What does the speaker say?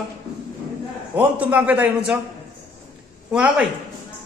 Home तुम्बाङपे दाई हुनुहुन्छ। उहाँलाई।